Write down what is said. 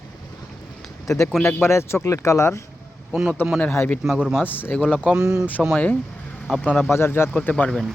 তো দেখুন, একবারে চকলেট কালার, উন্নত মানের হাইব্রিড মাগুর মাছ। এগুলো কম সময়ে আপনারা বাজারজাত করতে পারবেন।